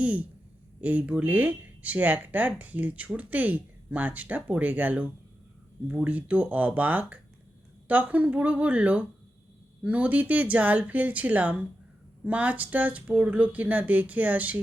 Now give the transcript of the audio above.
এই বলে সে একটা ঢিল ছুঁড়তেই মাছটা পড়ে গেল। বুড়ি তো অবাক। তখন বুড়ো বলল, নদীতে জাল ফেলছিলাম, মাছ টাছ পড়লো কিনা দেখে আসি।